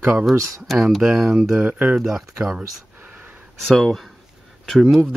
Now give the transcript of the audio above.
covers and then the air duct covers. So to remove